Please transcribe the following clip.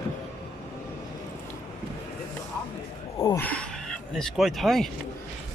Oh, it's quite high.